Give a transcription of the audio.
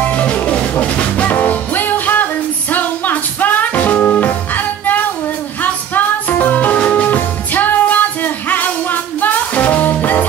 We're having so much fun. I don't know it has past one. I turn around to have one more.